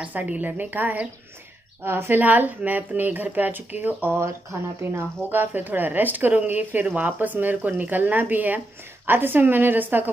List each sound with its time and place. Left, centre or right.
0.0 s speech: right
2.2 s speech: right
4.2 s speech: right
5.3 s speech: right